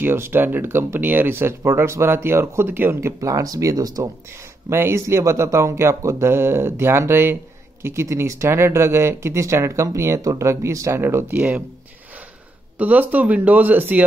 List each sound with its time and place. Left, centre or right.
0.0 s speech: right
4.3 s speech: right
12.7 s speech: right